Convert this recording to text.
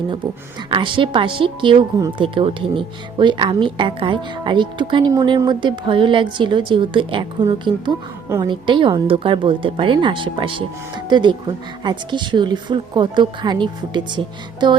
নেব। আশেপাশে কেউ ঘুম থেকে ওঠেনি, ওই আমি একাই। আর একটুখানি মনের মধ্যে ভয়ও লাগছিল, যেহেতু এখনও কিন্তু অনেকটাই অন্ধকার বলতে পারেন আশেপাশে। তো দেখুন আজকে শিউলি ফুল কতখানি ফুটেছে। তো।